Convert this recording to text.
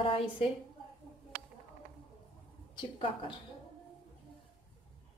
इसे चिपका कर।